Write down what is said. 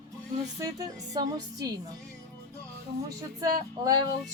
Носити самостійно, тому що це level.